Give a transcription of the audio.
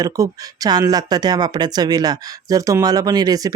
तर खूप छान लागतात ह्या पापड्या चवीला. जर तुम्हाला पण ही रेसिपी.